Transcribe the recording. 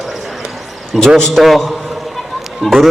Josto Guru.